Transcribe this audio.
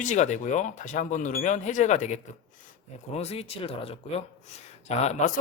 유지가 되고요. 다시 한번 누르면 해제가 되게끔 그런 스위치를 달아줬고요. 자, 마스터.